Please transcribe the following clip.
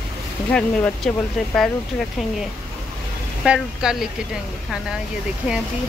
घर में बच्चे बोलते हैं पैरूट रखेंगे, पैरूट का लेके जाएंगे खाना। ये देखें अभी।